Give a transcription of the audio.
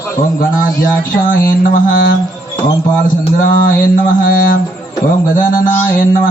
ఓం గణాధ్యక్షాయ నమః. ఓం పాలచంద్రాయ నమః. ఓం గజాననాయ నమః.